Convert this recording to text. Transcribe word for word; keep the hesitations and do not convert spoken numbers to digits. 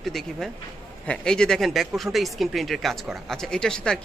একটু দেখি ভাই। হ্যাঁ, এই যে দেখেন ব্যাক পোর্শনটা স্ক্রিন প্রিন্টের কাজ করা। আচ্ছা, এটার সাথে আর